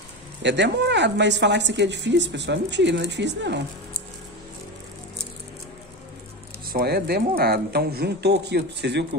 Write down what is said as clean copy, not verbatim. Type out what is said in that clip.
É demorado, mas falar que isso aqui é difícil, pessoal, é mentira, não é difícil não. Só é demorado. Então juntou aqui, vocês viram que